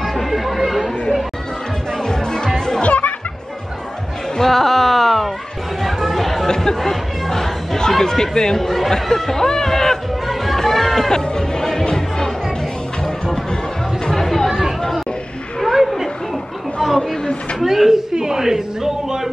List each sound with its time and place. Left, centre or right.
0.0 s music: centre
2.0 s music: left
2.8 s music: left
4.4 s a sound: centre
5.8 s chatter: centre
6.4 s chatter: centre
8.0 s speech: centre
8.5 s speech: centre
10.2 s music: centre
11.3 s music: left
14.2 s chatter: centre
15.6 s a sound: centre
17.6 s speech: centre